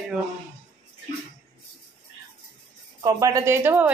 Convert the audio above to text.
କବାଟ ଦେଇଦେବ।